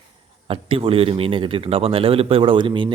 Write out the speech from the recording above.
അടിപൊളി ഒരു മീനെ കിട്ടിയിട്ടുണ്ട്. അപ്പോൾ നിലവിലിപ്പോൾ ഇവിടെ ഒരു മീനിനെ